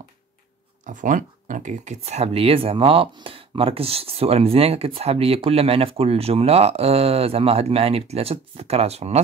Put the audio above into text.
عفوا، أنا كيتسحب ليا زعما ما ركزتش في السؤال مزيان، كيتسحب ليا كل معنى في كل جملة، زعما هاد المعاني بثلاثة تذكرات في النص.